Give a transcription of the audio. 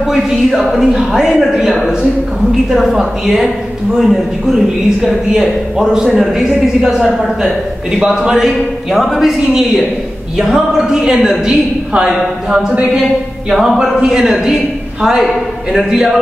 कोई चीज अपनी high energy level से कम की तरफ आती है तो वो एनर्जी को रिलीज करती है और उस एनर्जी से किसी का सर फटता है। मेरी बात समझ आई? यहाँ पे भी सीन यही है, यहाँ पर थी एनर्जी हाई, ध्यान से देखें, यहाँ पर थी energy high, energy level।